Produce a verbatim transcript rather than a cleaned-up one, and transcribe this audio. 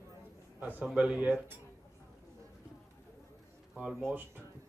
Assemble here. Almost.